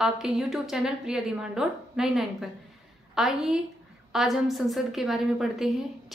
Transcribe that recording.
आपके YouTube channel Priya Dhiman .99 पर। आइए आज हम संसद के बारे में पढ़ते हैं।